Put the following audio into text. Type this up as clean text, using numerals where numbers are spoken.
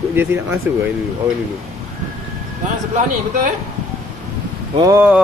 Dia silap masuk ke dulu, orang dulu. Ha, sebelah ni betul eh? Oh.